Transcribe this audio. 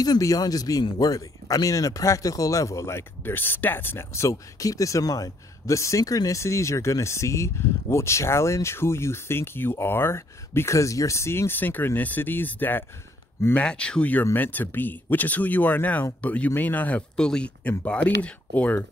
Even beyond just being worthy. I mean, in a practical level, like there's stats now. So keep this in mind. The synchronicities you're going to see will challenge who you think you are, because you're seeing synchronicities that match who you're meant to be, which is who you are now, but you may not have fully embodied or